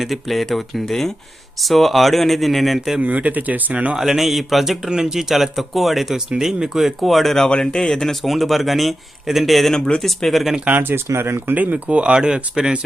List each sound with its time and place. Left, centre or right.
0.0 s speech: centre
3.0 s speech: right
3.9 s speech: centre
4.9 s speech: centre
5.3 s speech: centre
7.4 s speech: left; by 9.7 s centre
9.7 s speech: centre
10.7 s speech: right
10.9 s speech: right
11.5 s speech: right; by 12.7 s centre